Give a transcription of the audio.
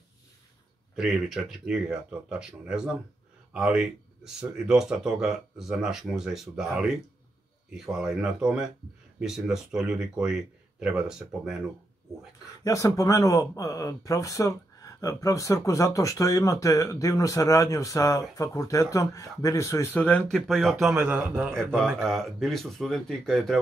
Tri ili četiri knjige, ja to tačno ne znam, ali i dosta toga za naš muzej su dali i hvala im na tome. Mislim da su to ljudi koji treba da se pomenu uvek. Ja sam pomenuo profesorku zato što imate divnu saradnju sa fakultetom, bili su i studenti, pa i o tome da. E pa, bili su studenti kad je trebalo.